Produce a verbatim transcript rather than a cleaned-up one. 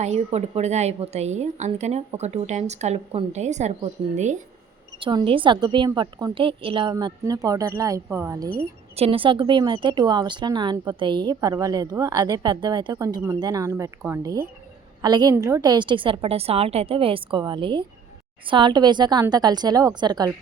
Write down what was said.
అవి పొడి పొడిగా అయిపోతాయి. అందుకని ఒక టూ టైమ్స్ కలుపుకుంటే సరిపోతుంది. చూడండి, సగ్గుబియ్యం పట్టుకుంటే ఇలా మెత్తని పౌడర్లా అయిపోవాలి. చిన్న సగ్గుబియ్యం అయితే టూ అవర్స్లో నానిపోతాయి, పర్వాలేదు. అదే పెద్దవి అయితే కొంచెం ముందే నానబెట్టుకోండి. అలాగే ఇందులో టేస్ట్కి సరిపడా సాల్ట్ అయితే వేసుకోవాలి. సాల్ట్ వేసాక అంతా కలిసేలా ఒకసారి కలుపు.